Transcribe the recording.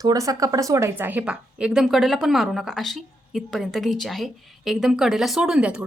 थोडासा कपडा सोडायचा आहे. पहा, एकदम कडेला पण मारू नका, अशी इथपर्यंत घ्यायची आहे. एकदम कडेला सोडून द्या थोडं.